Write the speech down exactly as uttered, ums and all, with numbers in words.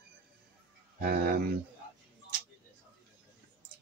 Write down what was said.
Um,